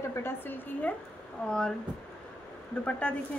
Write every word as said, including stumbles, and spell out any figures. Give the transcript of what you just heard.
टपेटा silk की है और दुपट्टा देखिए।